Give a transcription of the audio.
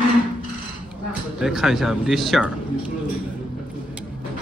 来看一下我们这馅儿。